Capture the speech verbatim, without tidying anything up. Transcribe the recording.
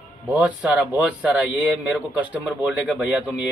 बहुत सारा बहुत सारा। ये मेरे को कस्टमर बोल रहे कि भैया तुम ये।